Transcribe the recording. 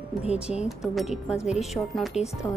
भेजें, तो but it was very short notice. और।